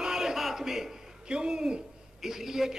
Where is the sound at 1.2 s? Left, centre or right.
Right.